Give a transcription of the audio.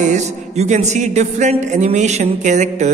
You can see different animation characters.